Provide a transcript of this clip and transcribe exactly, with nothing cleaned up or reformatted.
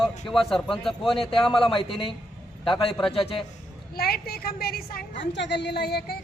किंवा सरपंच कोण आहे ते आम्हाला माहिती नाही टाकळी प्रचाचे. लाईट नाही खंबेरी सांग. आमच्या गल्लीला एकही.